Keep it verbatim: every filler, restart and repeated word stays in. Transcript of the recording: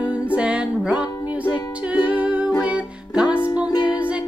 And rock music too, with gospel music.